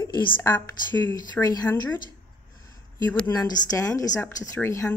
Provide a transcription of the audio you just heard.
Is up to 300. You Wouldn't Understand is up to 300.